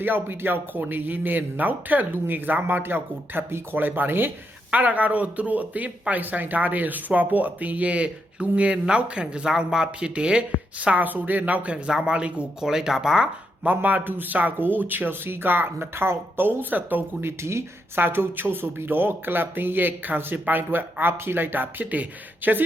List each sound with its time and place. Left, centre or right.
0.0 s speech: right
4.7 s speech: right
11.9 s speech: centre
13.7 s speech: right
17.2 s speech: right
17.9 s speech: right